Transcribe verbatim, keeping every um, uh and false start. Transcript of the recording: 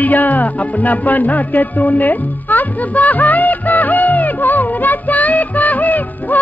लिया अपना बना के तूने। आंसू बहाए काहे, ढोंग रचाए काहे।